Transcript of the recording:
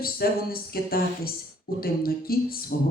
Все вони скитатись у темноті свого.